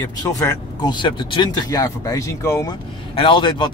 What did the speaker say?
Je hebt softwareconcepten 20 jaar voorbij zien komen. En altijd wat.